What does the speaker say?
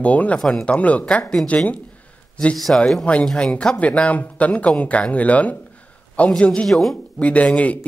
4 là phần tóm lược các tin chính. Dịch sởi hoành hành khắp Việt Nam, tấn công cả người lớn. Ông Dương Chí Dũng bị đề nghị.